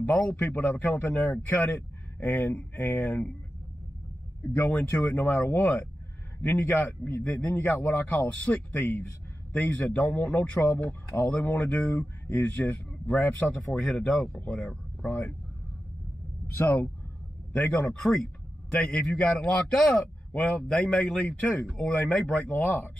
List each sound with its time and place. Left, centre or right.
0.0 s a man's voice: left
4.6 s a man's voice: left
15.0 s a man's voice: left
18.7 s a man's voice: centre